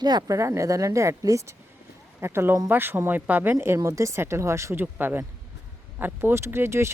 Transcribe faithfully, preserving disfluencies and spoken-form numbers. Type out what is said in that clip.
আপনারা নেদারল্যান্ডে অ্যাটলিস্ট একটা লম্বা সময় পাবেন, এর মধ্যে সেটেল হওয়ার সুযোগ পাবেন। আর পোস্ট গ্রাজুয়েশন।